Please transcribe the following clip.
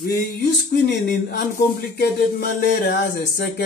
We use quinine in uncomplicated malaria as a second.